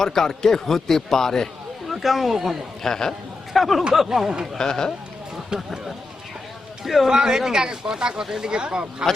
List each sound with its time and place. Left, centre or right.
0.0 s a man's voice: centre
1.9 s speech: centre
2.8 s a man's voice: centre
3.5 s speech: centre
4.5 s a man's voice: centre
6.8 s speech: centre
7.1 s speech: centre